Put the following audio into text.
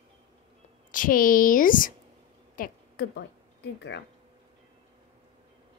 Cheese. There, good boy. Good girl.